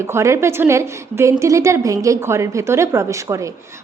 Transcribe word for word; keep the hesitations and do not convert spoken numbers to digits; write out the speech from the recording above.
ঘরের পেছনের ভেন্টিলেটর ভেঙে ঘরের ভেতরে প্রবেশ করে।